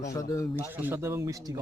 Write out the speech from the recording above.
সুস্বাদু এবং মিষ্টি।